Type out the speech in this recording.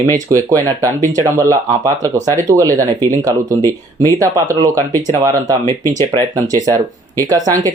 ఇమేజ్కు ఎక్కువైనట్టు అనిపించడం వల్ల ఆ పాత్రకు సరితూగలేదనే ఫీలింగ్ కలుగుతుంది. మిగతా పాత్రలో కనిపించిన వారంతా మెప్పించే ప్రయత్నం చేశారు. ఇక సాంకేతిక.